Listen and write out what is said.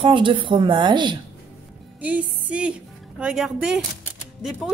Tranche de fromage. Ici, regardez, des pains.